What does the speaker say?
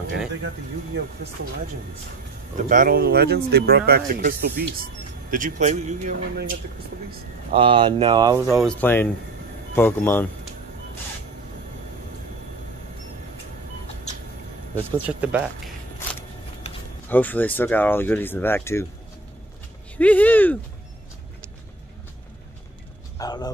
Okay. They got the Yu-Gi-Oh! Crystal Legends. The Battle of the Legends? They brought back the Crystal Beast. Did you play with Yu-Gi-Oh! When they had the Crystal Beast? No, I was always playing Pokemon. Let's go check the back. Hopefully they still got all the goodies in the back too. Woohoo! I don't know.